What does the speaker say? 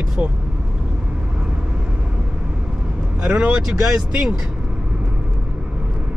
For. I don't know what you guys think.